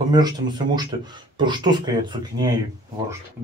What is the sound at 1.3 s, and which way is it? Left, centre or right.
Speech, centre.